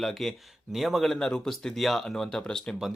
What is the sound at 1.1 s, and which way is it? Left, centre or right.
Speech, centre.